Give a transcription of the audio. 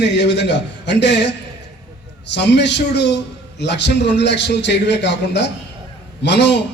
ఏ విధంగా అంటే sum assured 1 లక్ష 2 లక్షలు చేయడమే కాకుండా మనం.